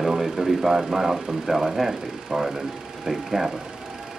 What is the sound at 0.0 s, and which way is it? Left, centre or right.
Speech, centre.